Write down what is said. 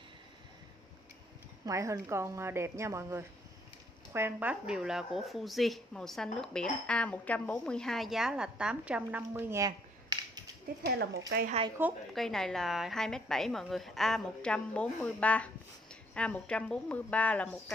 Ngoại hình còn đẹp nha mọi người. Khoan bát đều là của Fuji, màu xanh nước biển. A142 giá là 850.000. Tiếp theo là một cây hai khúc, cây này là 2m7 mọi người. A143. A143 là một cây.